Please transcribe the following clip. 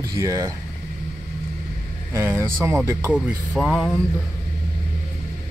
Here, and some of the code we found.